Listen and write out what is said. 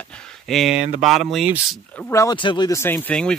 And the bottom leaves, relatively the same thing. We've